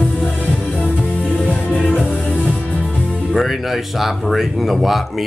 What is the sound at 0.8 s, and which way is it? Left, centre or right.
Music, left.